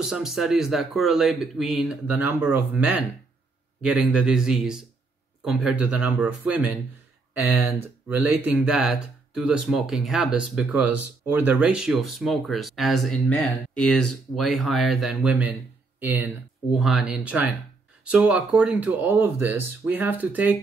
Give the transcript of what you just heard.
Some studies that correlate between the number of men getting the disease compared to the number of women and relating that to the smoking habits, because, or the ratio of smokers as in men is way higher than women in Wuhan in China. So according to all of this, we have to take